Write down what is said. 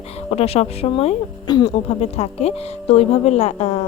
ওটা সবসময় ওভাবে থাকে। তো ওইভাবে।